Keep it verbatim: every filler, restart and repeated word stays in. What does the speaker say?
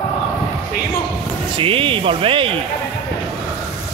¿Seguimos? Sí, volvéis.